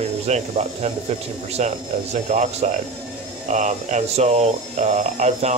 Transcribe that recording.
Zinc about 10 to 15% as zinc oxide. And so I've found